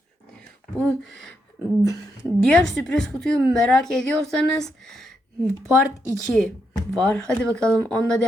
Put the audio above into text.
Bu diğer sürpriz kutuyu merak ediyorsanız part 2 var. Hadi bakalım, onda.